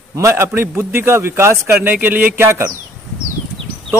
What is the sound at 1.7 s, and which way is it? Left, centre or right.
Speech, right.